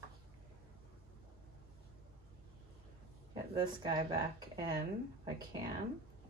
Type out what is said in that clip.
Get this guy back in if I can.